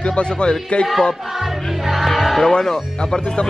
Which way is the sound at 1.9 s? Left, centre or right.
Centre.